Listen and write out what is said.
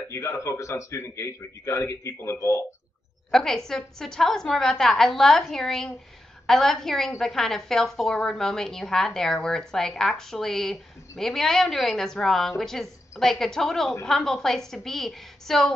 You got to focus on student engagement. You got to get people involved. Okay, so tell us more about that. I love hearing the kind of fail forward moment you had there where it's like, actually, maybe I am doing this wrong, which is like a total humble place to be. So